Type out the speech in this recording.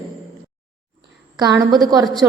കാണുമ്പോൾ ഇത് കുറച്ച്.